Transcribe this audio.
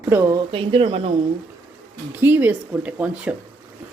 ఇప్పుడు ఇందులో మనం ఘీ వేసుకుంటే కొంచెం.